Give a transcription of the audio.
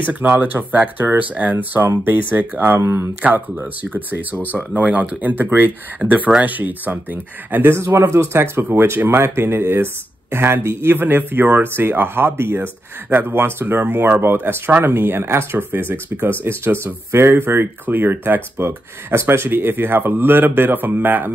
Basic knowledge of vectors and some basic calculus, you could say. So knowing how to integrate and differentiate something. And this is one of those textbooks which, in my opinion, is handy, even if you're, say, a hobbyist that wants to learn more about astronomy and astrophysics, because it's just a very, very clear textbook, especially if you have a little bit of a